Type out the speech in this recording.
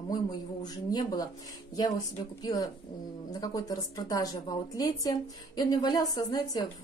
По-моему, его уже не было. Я его себе купила на какой-то распродаже в аутлете. И он мне валялся, знаете,